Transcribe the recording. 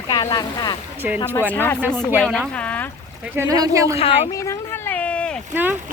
การังค่ะ เชิญชวนเนาะนักท่องเที่ยวเนาะ นะคะ เชิญนักท่องเที่ยวเมืองไทย มีทั้งทะเล เนาะ